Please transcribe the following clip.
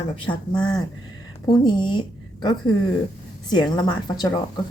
แบบชัดมาก พรุ่งนี้ก็คือเสียงละหมาดฟัจเราะห์ก็